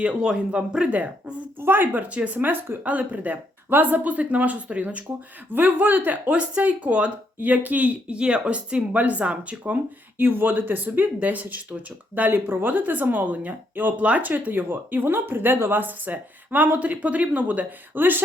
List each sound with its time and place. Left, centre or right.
0.0 s speech: right
1.5 s speech: right
5.5 s speech: right
6.6 s speech: right
10.2 s speech: right